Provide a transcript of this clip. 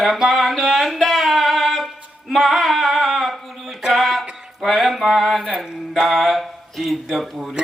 Paramananda महापुरुषा Paramananda Siddh.